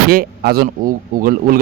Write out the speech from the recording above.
हे अजून.